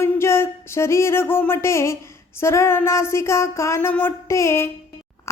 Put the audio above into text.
शरीर गोमटे, सरळ नासिका कान मोठे.